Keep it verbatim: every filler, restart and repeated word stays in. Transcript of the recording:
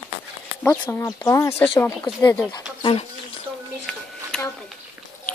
Bacam vam poena, sve ću vam pokazati gdje je Ajmo.